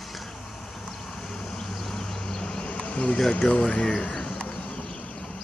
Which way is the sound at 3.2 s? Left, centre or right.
Centre.